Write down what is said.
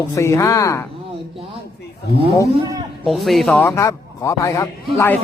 6-4-5 6-4-2ครับ ขออภัยครับไล่